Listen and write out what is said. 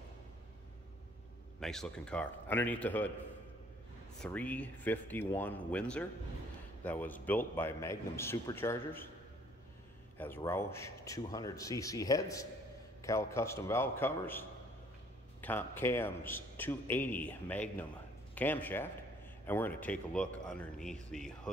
Nice looking car. Underneath the hood, 351 Windsor that was built by Magnum Superchargers. Has Roush 200cc heads, Cal Custom valve covers, Comp Cams 280 Magnum camshaft, and we're going to take a look underneath the hood.